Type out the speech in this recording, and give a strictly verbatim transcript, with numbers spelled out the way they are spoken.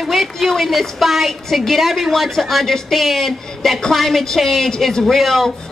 With you in this fight to get everyone to understand that climate change is real.